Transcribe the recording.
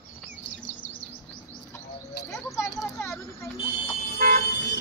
देखो।